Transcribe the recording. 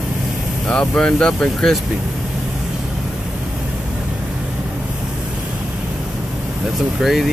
All burned up and crispy. That's some crazy.